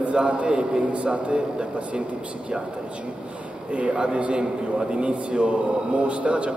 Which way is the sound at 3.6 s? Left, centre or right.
Right.